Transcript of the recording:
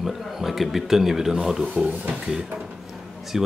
Might get bitten if you don't know how to hold. Okay. See what.